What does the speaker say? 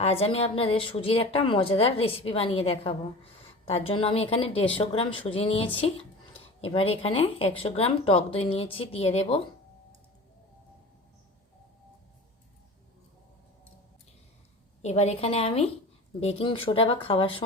আজ আমি আপনাদের সুজির একটা মজাদার রেসিপি বানিয়ে দেখাবো। তার জন্য আমি এখানে 150 গ্রাম সুজি নিয়েছি। এবার এখানে 100 গ্রাম টক দই নিয়েছি, দিয়ে দেব। এবার এখানে আমি বেকিং সোডা বা খাবার।